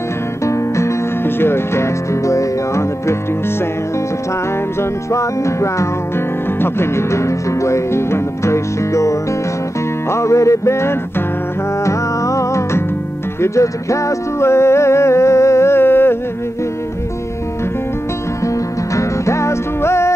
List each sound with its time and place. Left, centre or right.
0.5 s speech: left
5.1 s music: left
10.1 s music: left
18.9 s music: left